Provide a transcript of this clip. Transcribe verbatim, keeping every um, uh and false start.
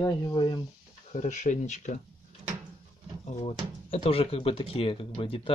Вытягиваем хорошенечко. Вот. Это уже как бы такие как бы детали.